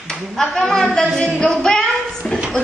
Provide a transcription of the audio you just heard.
А команда Jingle Bells.